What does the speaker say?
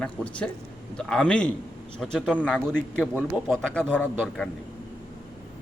করছে। কিন্তু আমি সচেতন নাগরিককে বলবো, পতাকা ধরার দরকার নেই।